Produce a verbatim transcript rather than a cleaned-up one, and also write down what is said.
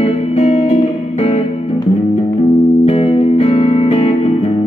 (no speech)